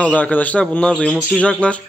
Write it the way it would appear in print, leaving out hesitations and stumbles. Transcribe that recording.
Kaldı arkadaşlar. Bunlar da yumurtlayacaklar.